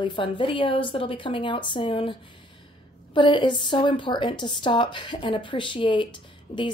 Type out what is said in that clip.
Fun videos that'll be coming out soon. But it is so important to stop and appreciate these.